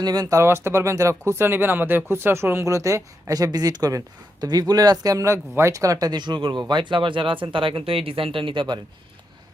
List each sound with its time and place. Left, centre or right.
0.0 s speech: right
0.3 s speech: right